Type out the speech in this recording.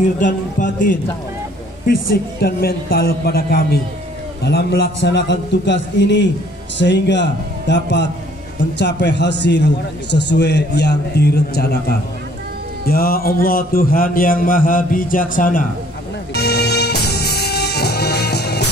Dan batin, fisik dan mental kepada kami dalam melaksanakan tugas ini sehingga dapat mencapai hasil sesuai yang direncanakan. Ya Allah Tuhan yang Maha Bijaksana.